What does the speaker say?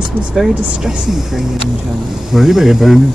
This was very distressing for a young child. Very, very, very.